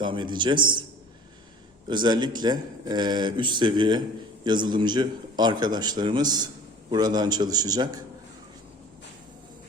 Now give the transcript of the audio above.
Edeceğiz. Özellikle üst seviye yazılımcı arkadaşlarımız buradan çalışacak.